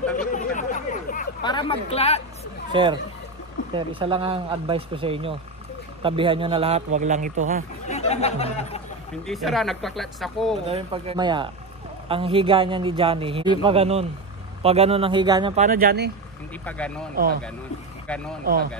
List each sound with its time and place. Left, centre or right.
0.1 s chatter: left
2.7 s a man's voice: centre
7.9 s speech: centre
9.3 s speech: centre
10.7 s speech: centre
16.6 s speech: centre
17.1 s a man's voice: right
18.0 s speech: centre
18.4 s a man's voice: right